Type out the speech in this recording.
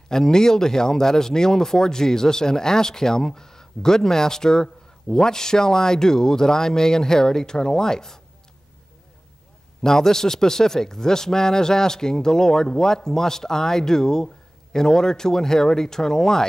And kneeled to him, that is, kneeling before Jesus, and asked him, "Good Master, what shall I do that I may inherit eternal life?" Now this is specific. This man is asking the Lord, what must I do in order to inherit eternal life?